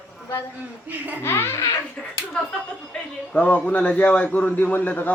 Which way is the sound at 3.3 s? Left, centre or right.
Centre.